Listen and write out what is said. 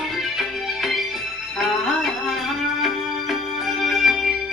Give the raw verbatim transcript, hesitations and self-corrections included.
ఆ.